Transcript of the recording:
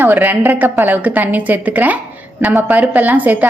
ஒரு 2.5 கப் அளவுக்கு தண்ணி சேர்த்துக்கிறேன். நம்ம பருப்பெல்லாம் சேர்த்து